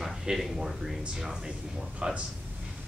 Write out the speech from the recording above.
Not hitting more greens, you're not making more putts.